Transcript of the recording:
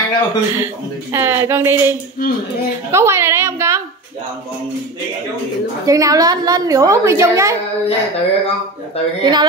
À, con đi đi. Có quay lại đây không con? Dạ không con. Chừng nào lên rủ Út đi chung với. Từ con, từ. Chừng nào.